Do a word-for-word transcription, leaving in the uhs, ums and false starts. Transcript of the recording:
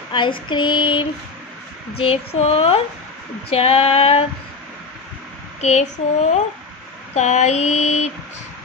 ice cream, J for jug, K for kite.